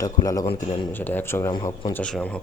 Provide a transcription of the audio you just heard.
খোলা লবণ কিনে আনবেন, সেটা 100 গ্রাম হোক, 50 গ্রাম হোক।